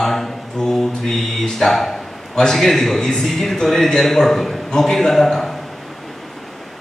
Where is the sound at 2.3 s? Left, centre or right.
Centre.